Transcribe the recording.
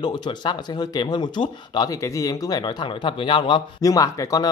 Độ chuẩn xác nó sẽ hơi kém hơn một chút. Đó thì cái gì em cứ phải nói thẳng nói thật với nhau đúng không? Nhưng mà cái con.